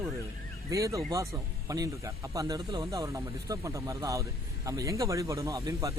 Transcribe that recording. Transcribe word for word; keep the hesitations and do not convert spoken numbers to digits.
ஒரு வேத உபாசம் பண்ணிட்டு இருக்கார். அப்ப அந்த இடத்துல வந்து அவரை நம்ம டிஸ்டர்ப் பண்ற மாதிரி தான் ஆகுது. நம்ம எங்க வழிபடணும் அப்படின்னு பார்த்தீங்கன்னா.